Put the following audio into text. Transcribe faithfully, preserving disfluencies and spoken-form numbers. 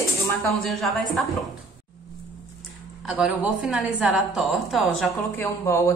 E o macarrãozinho já vai estar pronto. Agora eu vou finalizar a torta, ó, já coloquei um bowl.